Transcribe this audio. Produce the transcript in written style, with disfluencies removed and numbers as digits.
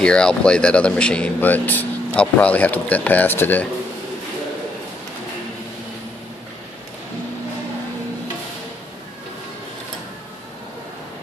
Here, I'll play that other machine, but I'll probably have to let that pass today.